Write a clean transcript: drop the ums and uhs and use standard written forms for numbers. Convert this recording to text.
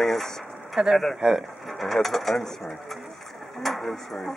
Is Heather. Heather. Heather. I'm sorry. I'm sorry.